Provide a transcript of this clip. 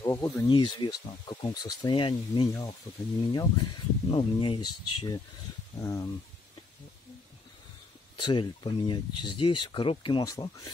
2 года, неизвестно в каком состоянии, менял кто-то, не менял. Но у меня есть цель поменять здесь, в коробке масла.